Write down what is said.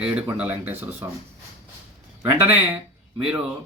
ఏడుకొండల వెంకటేశ్వర స్వామి. వెంటనే మీరు